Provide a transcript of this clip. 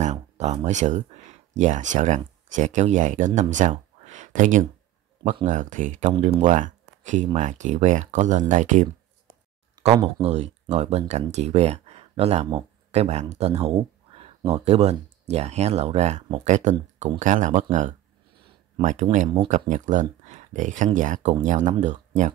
Nào tòa mới xử và sợ rằng sẽ kéo dài đến năm sau. Thế nhưng bất ngờ thì trong đêm qua, khi mà chị Ve có lên livestream, có một người ngồi bên cạnh chị Ve, đó là một cái bạn tên Hữu, ngồi kế bên và hé lộ ra một cái tin cũng khá là bất ngờ mà chúng em muốn cập nhật lên để khán giả cùng nhau nắm được nha.